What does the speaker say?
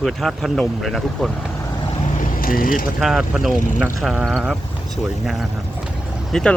อธาตุพนมเลยนะทุกคน นี่พระธาตุพนมนะครับ สวยงาม นี่ตลาด